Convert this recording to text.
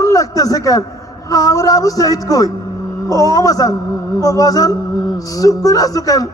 লাগতেছে কেন? আমার আবু সাইদ কই? ও বাজান, ও বাজান, চুপ করে আছো কেন?